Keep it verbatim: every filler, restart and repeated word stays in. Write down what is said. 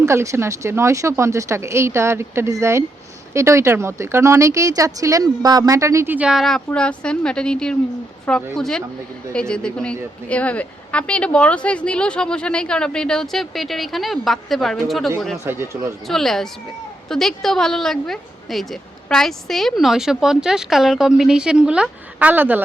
Collection আসছে নয়শো পঞ্চাশ টাকা। এইটা আরেকটা ডিজাইন, এটা ওইটার মতোই, কারণ অনেকেই চাচ্ছিলেন বা ম্যাটারনিটি যারা আপুরা আছেন ম্যাটারনিটির ফ্রক খুঁজেন, এই যে দেখুন এভাবে আপনি এটা বড় সাইজ নিলেও সমস্যা নেই, কারণ আপনি এটা হচ্ছে পেটের এখানে বাঁধতে পারবেন, ছোট করে সাইজে চলে আসবে, চলে আসবে, তো দেখতেও ভালো লাগবে। এই যে প্রাইস সেম নয়শো পঞ্চাশ, কালার কম্বিনেশনগুলো আলাদা আলাদা।